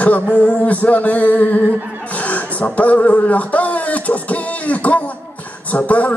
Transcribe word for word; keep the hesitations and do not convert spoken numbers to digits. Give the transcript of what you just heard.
Hamushani San Pablo llaqtay chaskikuwan San Pablo.